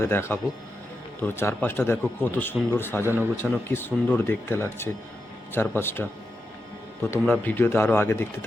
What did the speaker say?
দেখাবো। তো চারপাশটা দেখো কত সুন্দর সাজানো গোছানো, কি সুন্দর দেখতে লাগছে চারপাশটা। তো তোমরা ভিডিওতে আরও আগে দেখতে।